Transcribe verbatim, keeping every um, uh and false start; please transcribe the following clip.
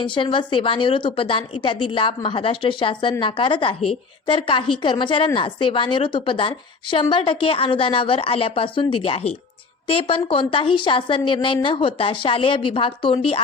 Pension व सेवानिवृत्त उपदान इत्यादी लाभ महाराष्ट्र शासन नाकारत आहे, तर काही कर्मचाऱ्यांना सेवानिवृत्त उपदान शंभर टक्के अनुदानावर आल्यापासून दिले आहे, ते पण कोणताही शासन निर्णय न होता शालेय विभाग तोंडी.